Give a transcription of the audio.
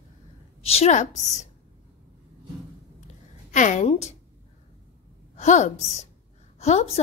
Shrubs and herbs. Herbs.